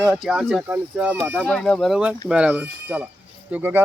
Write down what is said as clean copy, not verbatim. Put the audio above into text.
4 second છે માધાભાઈ ને, બરોબર? બરાબર. ચલો તો ગગા.